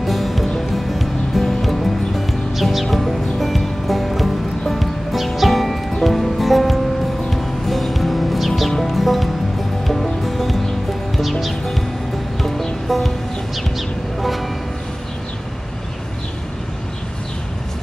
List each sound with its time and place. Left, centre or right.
0.0 s music: centre